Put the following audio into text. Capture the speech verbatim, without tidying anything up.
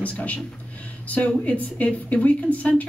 Discussion. So it's if, if we can center